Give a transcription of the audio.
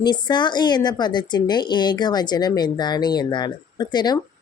നിസാ എന്ന പദത്തിന്റെ ഏകവചനം എന്താണ് എന്നാണ്. ഉത്തരം.